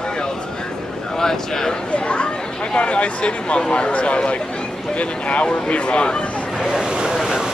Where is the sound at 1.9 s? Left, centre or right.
Left.